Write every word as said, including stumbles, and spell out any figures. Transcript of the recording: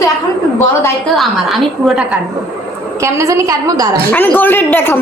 এখন বড় দায়িত্ব আমার, আমি পুরোটা কাটবো। কেমনে জানি কাটবো, দাঁড়া। আমি গোল্ডেন দেখাবো।